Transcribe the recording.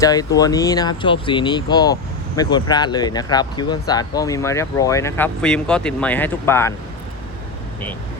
ใจตัวนี้นะครับชอบสีนี้ก็ไม่ควรพลาดเลยนะครับคิ้วกันศาสตร์ก็มีมาเรียบร้อยนะครับ ฟิล์มก็ติดใหม่ให้ทุกบาน นี่